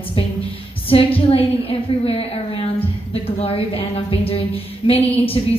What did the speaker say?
It's been circulating everywhere around the globe, and I've been doing many interviews.